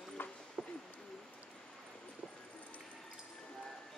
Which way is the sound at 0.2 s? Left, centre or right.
Left.